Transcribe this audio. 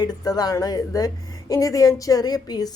എടുത്തതാണ് ഇത്. ഇനി ഇത് ഞാൻ ചെറിയ പീസ്.